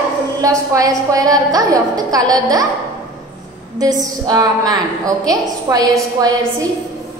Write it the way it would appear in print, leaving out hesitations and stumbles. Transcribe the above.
ஃபுல்லாக square ஸ்கொயராக இருக்கா? You have to color this man. Okay, square square, see.